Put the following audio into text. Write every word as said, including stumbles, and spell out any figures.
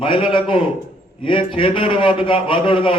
మహిళలకు ఏ చేదోడు వాదుగా వాదోడుగా.